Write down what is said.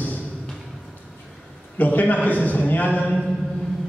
Los temas que se señalan.